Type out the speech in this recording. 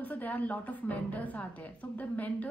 Also, there are a lot of mentors are there. So the mentors